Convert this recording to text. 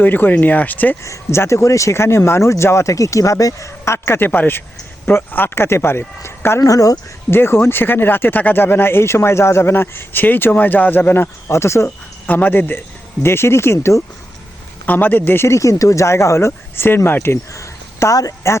তৈরি করে নিয়ে আসছে, যাতে করে সেখানে মানুষ যাওয়া থেকে কীভাবে আটকাতে পারে। কারণ হলো, দেখুন, সেখানে রাতে থাকা যাবে না, এই সময় যাওয়া যাবে না, সেই সময় যাওয়া যাবে না। অথচ আমাদের দেশেরই কিন্তু জায়গা হলো সেন্ট মার্টিন। তার।